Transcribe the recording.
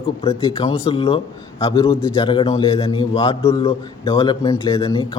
ప్రతి కౌన్సిల్లో అభివృద్ధి జరగడం లేదని, వార్డుల్లో డెవలప్మెంట్ లేదని.